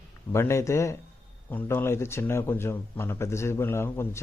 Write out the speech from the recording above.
బండి అయితే ఉండటంలో అయితే చిన్నగా కొంచెం మన పెద్ద సైజు బండి లాగా కొంచెం.